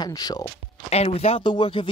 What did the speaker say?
Potential. And without the work of